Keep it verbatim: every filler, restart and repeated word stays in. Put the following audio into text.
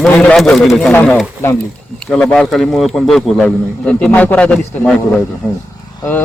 मुळे लांबवर गेले चांगले, हो. लांबली. त्याला बारकाली मुळे पण भरपूर लागली नाही. म्हणजे ते मायक्रोरायझा दिसतं. मायक्रोरायझा, हो. अं,